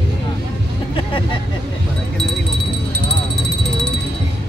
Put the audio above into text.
¿Para qué le digo?